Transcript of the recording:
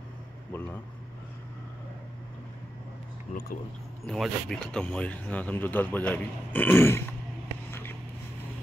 बोलना। हम लोग का नमाज अभी ख़त्म हुआ है, समझो 10 बजे अभी।